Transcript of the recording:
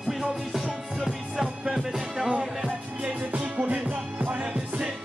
We hold these truths to be self-evident that all men are created equal and none are heaven sent.